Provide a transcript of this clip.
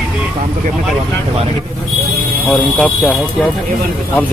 काम का भी अपने करवा रहे हैं। और इनका अब क्या है कि अब आप।